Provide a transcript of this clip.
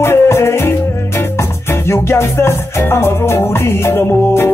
You gangsters, I'm a Rudy no more.